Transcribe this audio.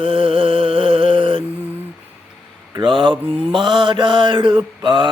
น กลับมาได้หรือเปล่า